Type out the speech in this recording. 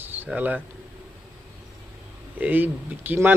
চালা এই কিমান।